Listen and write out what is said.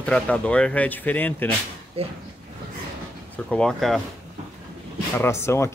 O tratador já é diferente, né? É. O senhor coloca a ração aqui.